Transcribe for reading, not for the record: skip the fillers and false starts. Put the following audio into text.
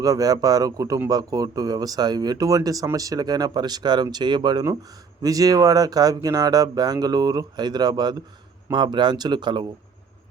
వ్యాపారం, కుటుంబ, కోర్టు, వ్యవసాయం ఎటువంటి సమస్యలకైనా పరిష్కారం చేయబడును. విజయవాడ, కాకినాడ, బెంగళూరు, హైదరాబాద్ మా బ్రాంచులు కలవు.